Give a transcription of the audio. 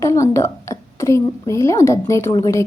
ಒಂದು 10ರಿಂದ ಮೇಲೆ ಒಂದು 15 ಒಳಗಡೆ.